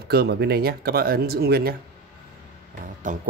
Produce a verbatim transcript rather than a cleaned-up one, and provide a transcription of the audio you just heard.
Cơm ở bên đây nhé, các bác ấn giữ nguyên nhé. Đó, tổng.